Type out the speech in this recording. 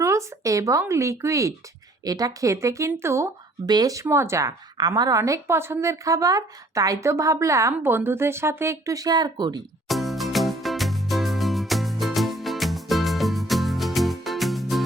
Noodles এবং liquid. এটা খেতে কিন্তু বেশ মজা, আমার অনেক পছন্দের খাবার, তাই তো ভাবলাম বন্ধুদের সাথে একটু শেয়ার করি।